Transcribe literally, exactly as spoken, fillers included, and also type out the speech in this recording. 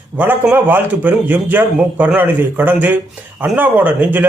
வழக்கமாக வாழ்த்து பெறும் எம்ஜிஆர், மு கருணாநிதியை கடந்து அண்ணாவோட நெஞ்சில.